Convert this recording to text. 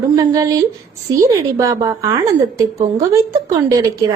குடும்பங்களில் சீரடி பாபா ஆனந்தத்தை பொங்க வைத்துக் கொண்டிருக்கிறார்.